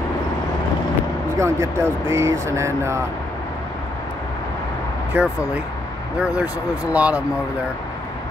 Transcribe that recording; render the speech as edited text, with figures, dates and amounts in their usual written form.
He's gonna get those bees and then carefully. There's a lot of them over there.